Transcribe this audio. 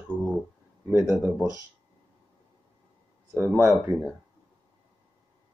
Cu mete de borș. So, my opinion.